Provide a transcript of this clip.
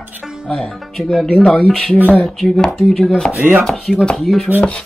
哎，这个领导一吃呢，这个对这个哎呀，西瓜皮说。